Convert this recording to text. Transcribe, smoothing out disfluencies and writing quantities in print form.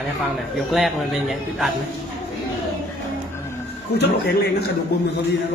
ให้ฟังหน่อยยกแรกมันเป็นไงอึดอัดไหม คู่ชกเราแข็งแรงนะกระดูกบวมเนี่ยเขาดีนะ